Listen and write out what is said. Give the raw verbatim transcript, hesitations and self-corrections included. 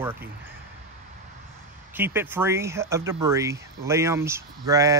Working. Keep it free of debris, limbs, grass.